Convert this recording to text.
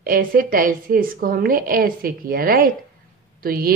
ऐसे टाइल से इसको हमने ऐसे किया, राइट। तो ये।